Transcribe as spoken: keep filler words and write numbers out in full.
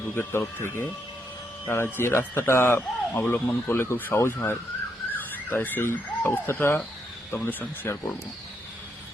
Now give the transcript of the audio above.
ফেসবুকের তরফ থেকে তারা যে রাস্তাটা অবলম্বন করলে খুব সহজ হয়, তাই সেই ব্যবস্থাটা তোমাদের সঙ্গে শেয়ার করব।